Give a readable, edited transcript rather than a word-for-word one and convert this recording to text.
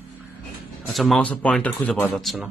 আচ্ছা, মাউসের পয়েন্টার খুঁজে পাওয়া যাচ্ছে না।